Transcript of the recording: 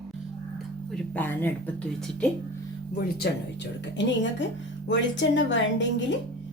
ഒരു പാൻ അടുപ്പത്ത് വെച്ചിട്ട് വെളിച്ചെണ്ണ ഒഴിച്ച് കൊടുക്കുക. ഇനി നിങ്ങൾക്ക് വെളിച്ചെണ്ണ വേണ്ടെങ്കിൽ